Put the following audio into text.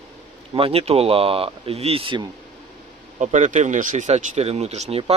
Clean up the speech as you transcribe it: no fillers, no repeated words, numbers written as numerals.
Магнітола 8 оперативної, 64 внутрішньої.